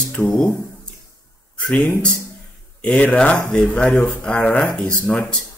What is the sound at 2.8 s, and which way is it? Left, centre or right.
Speech, centre.